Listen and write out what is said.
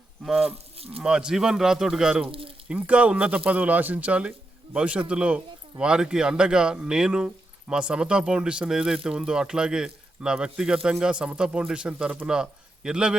మా జీవన్ రాథోడ్ గారు ఇంకా ఉన్నత పదవులు ఆశించాలి. భవిష్యత్తులో వారికి అండగా నేను మా సమతా ఫౌండేషన్ ఏదైతే ఉందో అట్లాగే నా వ్యక్తిగతంగా సమతా ఫౌండేషన్ తరపున.